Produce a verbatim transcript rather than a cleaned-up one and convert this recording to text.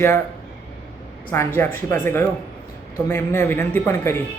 સાંજે આપશ્રી પાસે ગયો તો મેં એમને વિનંતી પણ કરી.